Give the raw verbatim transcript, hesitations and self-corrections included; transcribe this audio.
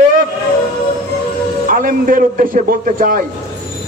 আলেমদের উদ্দেশ্যে বলতে চাই।